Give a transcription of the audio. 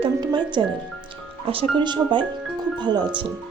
Welcome to my channel. আশা করি সবাই খুব ভালো আছেন।